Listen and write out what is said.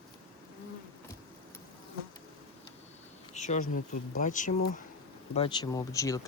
Що ж ми тут бачимо? Бачимо, бджілка.